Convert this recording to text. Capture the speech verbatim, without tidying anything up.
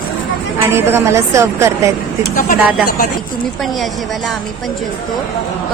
आणि हे बघा, मला सर्व करतायत ते दादा. तुम्ही पण या जेवायला, आम्ही पण जेवतो.